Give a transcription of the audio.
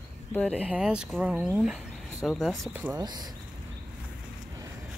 But it has grown, so that's a plus.